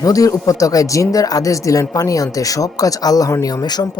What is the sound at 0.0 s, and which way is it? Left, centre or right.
Speech, left.